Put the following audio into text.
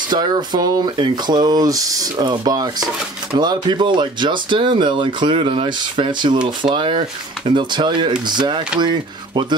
Styrofoam enclosed box. And a lot of people like Justin, they'll include a nice fancy little flyer and they'll tell you exactly what this